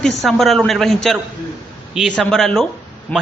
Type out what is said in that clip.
సంబరాలు నిర్వహించారు. ఈ సంబరాల్లో.